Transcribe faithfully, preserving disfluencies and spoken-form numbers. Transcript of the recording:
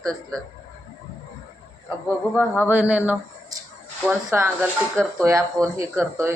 तसलं. बघू बा हा बहिणींनो, कोण सांगल ती करतोय आपण, हे करतोय.